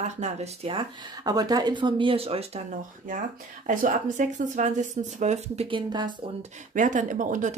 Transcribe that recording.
Sprachnachricht, ja. Aber da informiere ich euch dann noch, ja. Also ab dem 26.12. beginnt das und werde dann immer unter